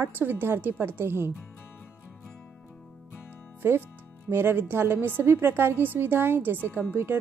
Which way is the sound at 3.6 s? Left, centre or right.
Right.